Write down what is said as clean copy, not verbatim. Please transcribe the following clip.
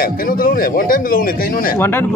ꯀꯩꯅꯣꯗ ꯂꯧꯅꯦ, ꯋꯥꯟ ꯇꯥꯏꯝꯗ ꯂꯧꯅꯦ, ꯀꯩꯅꯣꯅꯦ? One time.